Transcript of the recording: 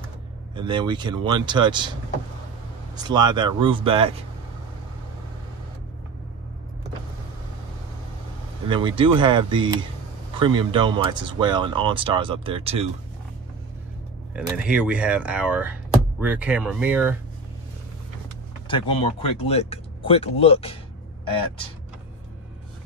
And then we can one touch slide that roof back. And then we do have the premium dome lights as well, and OnStar's up there too. And then here we have our rear camera mirror. Take one more quick look at